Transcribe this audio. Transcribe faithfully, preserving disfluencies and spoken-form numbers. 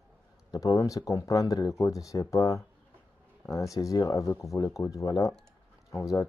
Le problème, c'est comprendre le code, c'est pas hein, saisir avec vous le code. Voilà, on vous a.